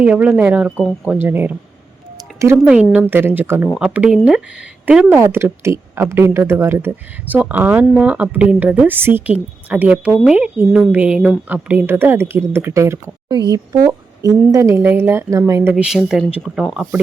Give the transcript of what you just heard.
எவ்வளோ நேரம் இருக்கும்? கொஞ்ச நேரம். திரும்ப இன்னும் தெரிஞ்சுக்கணும் அப்படின்னு திரும்ப அதிருப்தி அப்படின்றது வருது. ஸோ ஆன்மா அப்படின்றது சீக்கிங், அது எப்போவுமே இன்னும் வேணும் அப்படின்றது அதுக்கு இருந்துக்கிட்டே இருக்கும். இப்போது இந்த நிலையில் நம்ம இந்த விஷயம் தெரிஞ்சுக்கிட்டோம். அப்படி.